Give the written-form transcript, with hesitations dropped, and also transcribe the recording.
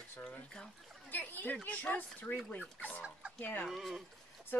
There you go. They're just 3 weeks. Wow. Yeah. So.